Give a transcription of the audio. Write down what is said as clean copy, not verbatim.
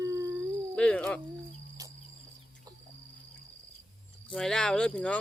เด้อออก หวยลาวเลยพี่น้อง